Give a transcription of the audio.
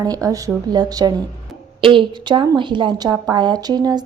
आणि अशुभ लक्षणे. 1. ज्या महिलांच्या पायाची नस.